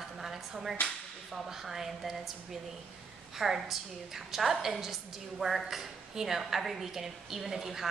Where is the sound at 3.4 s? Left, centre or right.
Centre.